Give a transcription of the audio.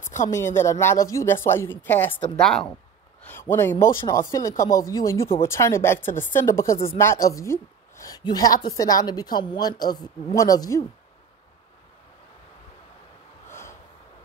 Come in that are not of you, that's why you can cast them down. When an emotion or a feeling come over you, and you can return it back to the sender because it's not of you. You have to sit down and become one of you.